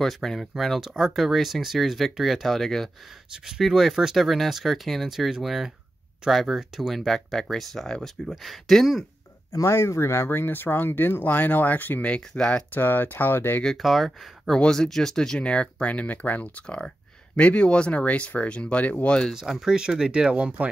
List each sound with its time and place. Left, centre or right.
0.0 s speech: centre
9.5 s speech: left; by 12.6 s centre
12.7 s speech: left
13.7 s speech: centre; by 19.1 s left
19.3 s speech: centre